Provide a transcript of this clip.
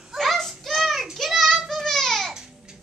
Esther, get off of it!